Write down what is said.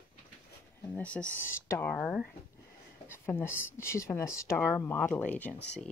And this is Star. She's from the Star Model Agency.